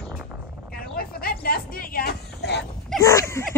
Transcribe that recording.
Got away from that dust, didn't ya?